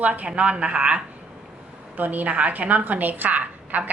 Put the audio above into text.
ว่า Canon นะคะ ตัวนี้นะคะ Canon Connect ค่ะทำ